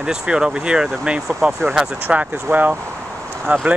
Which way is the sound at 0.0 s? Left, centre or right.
Centre.